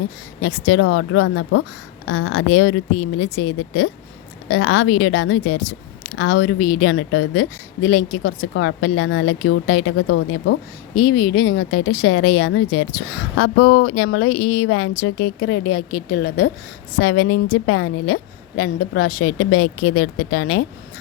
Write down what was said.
Next ഒരു order വന്നപ്പോൾ അതേ ഒരു തീമിൽ ചെയ്തിട്ട് ആ വീഡിയോ ഇടാമെന്ന് വിചാരിച്ചു. ആ ഒരു വീഡിയോ ആണ് കേട്ടോ ഇത്. ഇതിലെനിക്ക് കുറച്ച് കുഴപ്പമില്ല, നല്ല ക്യൂട്ടായിട്ടൊക്കെ തോന്നിയപ്പോൾ ഈ വീഡിയോ നിങ്ങൾക്കായിട്ട് ഷെയർ ചെയ്യാമെന്ന് വിചാരിച്ചു. അപ്പോൾ നമ്മൾ ഈ വാഞ്ചോ കേക്ക് റെഡിയാക്കിയിട്ടുള്ളത് 7 ഇഞ്ച് പാനിൽ 2 പ്രാവശ്യമായിട്ട് ബേക്ക് ചെയ്തെടുത്തിട്ടാണ്.